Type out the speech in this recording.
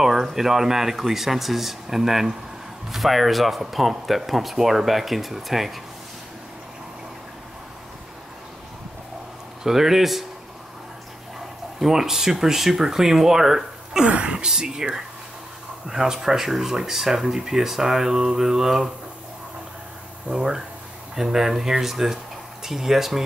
It automatically senses and then fires off a pump that pumps water back into the tank. So there it is. You want super, super clean water. Let's see here. House pressure is like 70 PSI, a little bit lower. And then here's the TDS meter.